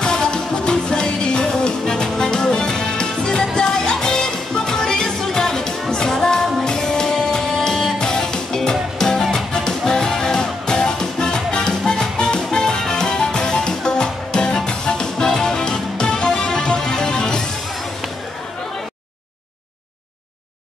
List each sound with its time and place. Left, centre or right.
0.0 s music: centre